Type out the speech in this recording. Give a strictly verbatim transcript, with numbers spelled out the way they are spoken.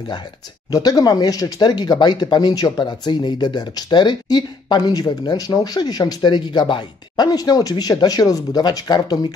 megaherców. Do tego mamy jeszcze cztery gigabajty pamięci operacyjnej D D R cztery i pamięć wewnętrzną sześćdziesiąt cztery gigabajty. Pamięć tę oczywiście da się rozbudować kartą.